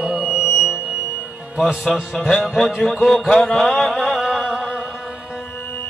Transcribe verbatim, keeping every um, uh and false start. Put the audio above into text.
पसंद है मुझको घराना।